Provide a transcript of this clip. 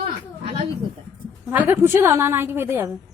ভালো করে খুশি দাও না, নাইটি ফেটে যাবে।